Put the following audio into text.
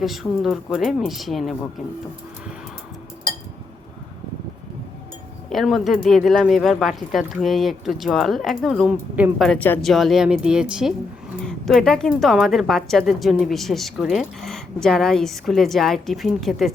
সুন্দর করে মিশিয়ে নেব কিন্তু। এর মধ্যে দিয়ে দিলাম এবার বাটিটা ধুয়েই একটু জল, একদম রুম টেম্পারেচার জলে আমি দিয়েছি। তো এটা কিন্তু আমাদের বাচ্চাদের জন্য, বিশেষ করে যারা স্কুলে যায় টিফিন খেতে।